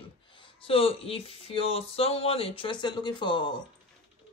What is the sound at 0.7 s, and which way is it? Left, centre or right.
Speech, left.